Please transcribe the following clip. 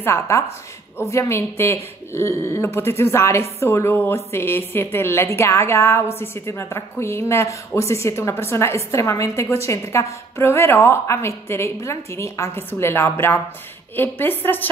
Usata. Ovviamente lo potete usare solo se siete Lady Gaga o se siete una drag queen o se siete una persona estremamente egocentrica. Proverò a mettere i brillantini anche sulle labbra e per stracciare.